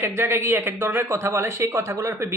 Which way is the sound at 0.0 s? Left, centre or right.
Right.